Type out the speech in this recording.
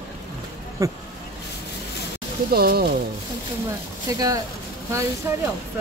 크다. 잠깐만, 제가 발 살이 없어요.